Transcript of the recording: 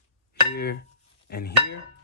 here, and here.